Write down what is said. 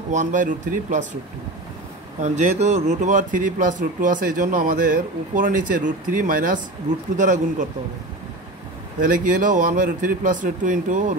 One by root three plus root two. কারণ যেহেতু root over three plus root two আছে, এই জন্য আমাদের উপরে নিচে root three minus root two দ্বারা গুণ করতে হবে। তাহলে কী হলো? One by root three plus root two into